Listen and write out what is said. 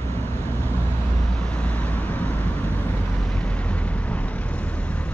(no speech)